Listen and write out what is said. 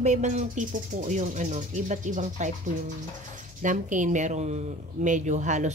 Iba-ibang tipo po yung ano, iba't ibang type po yung dumbcane. Merong medyo halos